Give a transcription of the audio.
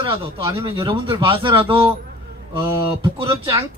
또 아니면 여러분들 봐서라도 부끄럽지 않게.